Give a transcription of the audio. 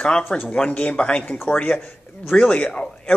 Conference, one game behind Concordia. Really,